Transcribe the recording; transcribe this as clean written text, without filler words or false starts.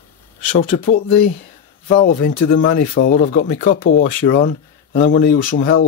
So to put the valve into the manifold, I've got my copper washer on and I'm going to use some